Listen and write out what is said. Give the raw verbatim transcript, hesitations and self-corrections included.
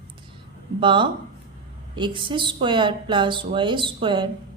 বা x square plus y square.